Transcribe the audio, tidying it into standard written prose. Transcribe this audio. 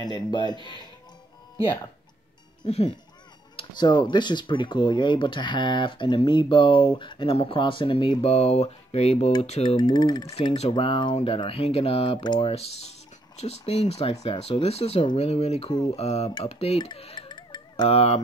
But yeah. So this is pretty cool. You're able to have an amiibo, an Animal Crossing amiibo. You're able to move things around that are hanging up or just things like that. So this is a really, really cool update.